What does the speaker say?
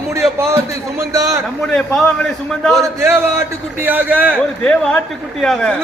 நம்முடைய பாவத்தை சுமந்தார். நம்முடைய பாவங்களை சுமந்தார். ஒரு தேவ ஆட்டுக்குட்டியாக. ஒரு தேவ ஆட்டுக்குட்டியாக.